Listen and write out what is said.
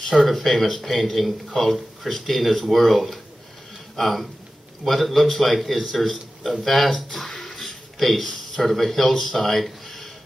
Sort of famous painting called Christina's World. What it looks like is there's a vast space, sort of a hillside.